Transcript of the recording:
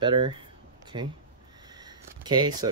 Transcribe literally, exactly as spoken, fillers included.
Better. Okay. Okay, so.